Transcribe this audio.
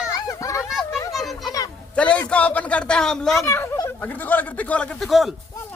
चलिए इसको ओपन करते हैं हम लोग। आकृति खोल, आकृति खोल, आकृति खोल।